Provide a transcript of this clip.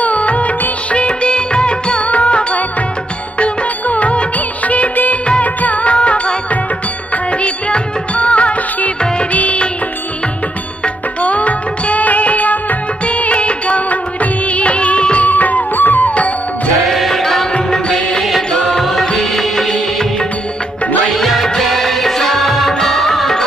निश दिन ध्यावत, तुमको निश दिन ध्यावत, हरि ब्रह्मा शिवरी। ओम जय अम्बे गौरी। जय अम्बे गौरी मैया जय।